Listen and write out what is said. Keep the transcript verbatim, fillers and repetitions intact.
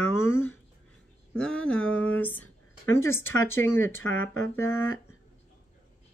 Down the nose. I'm just touching the top of that.